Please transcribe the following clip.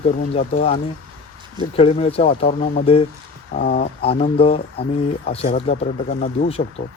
करमून जातं आणि खेळीमेळीच्या वातावरणामध्ये आनंद आम्ही शहरातल्या पर्यटकांना देऊ शकतो.